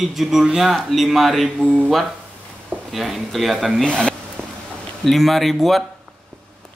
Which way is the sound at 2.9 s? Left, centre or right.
Centre.